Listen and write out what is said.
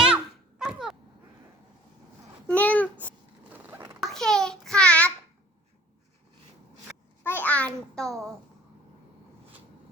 หนึ่ง โอเคครับ ไปอ่านต่อ